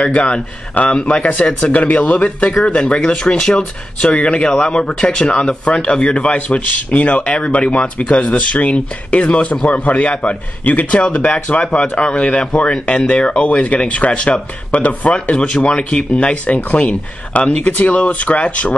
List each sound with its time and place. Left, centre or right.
0.0 s speech: left
1.3 s speech: left
2.6 s speech: left
6.3 s a man's voice: left
10.9 s speech: left
15.3 s speech: left